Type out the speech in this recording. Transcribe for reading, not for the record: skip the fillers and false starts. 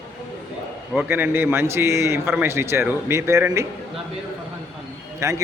ఓకేనండి, మంచి ఇన్ఫర్మేషన్ ఇచ్చారు. మీ పేరండి? నా పేరు ఫర్హాన్ ఖాన్. Thank you.